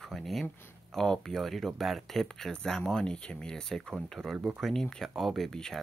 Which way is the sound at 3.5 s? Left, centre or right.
Centre.